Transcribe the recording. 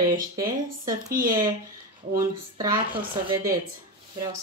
Să fie un strat, o să vedeți. Vreau să